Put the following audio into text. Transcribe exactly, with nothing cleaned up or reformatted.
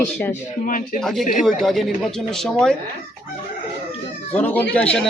বিশ্বাস। আগে কি হইতো? আগে নির্বাচনের সময় জনগণকে এসে।